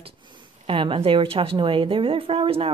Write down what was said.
And they were chatting away, and they were there for hours and hours.